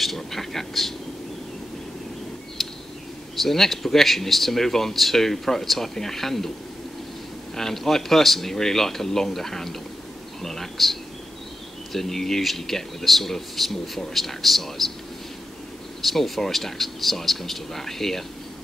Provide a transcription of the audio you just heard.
Or a packaxe. So the next progression is to move on to prototyping a handle, and I personally really like a longer handle on an axe than you usually get with a sort of small forest axe size. Small forest axe size comes to about here.